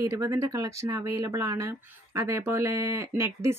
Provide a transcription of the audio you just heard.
20-ന്റെ collection available ആണ്. അതേപോലെ neck.